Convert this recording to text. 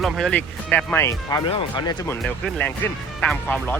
ลมไฮดรอลิกแบบใหม่ความเร็วของเขาเนี่ยจะหมุนเร็วขึ้นแรงขึ้นตามความร้อน